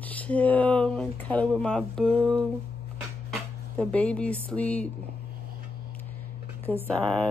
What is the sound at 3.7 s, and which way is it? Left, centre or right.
Speech, centre.